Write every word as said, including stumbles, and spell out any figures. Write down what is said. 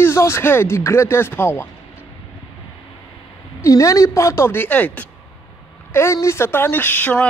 Jesus had the greatest power. In any part of the earth, any satanic shrine.